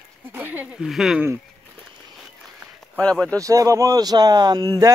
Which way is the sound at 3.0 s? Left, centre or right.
Centre.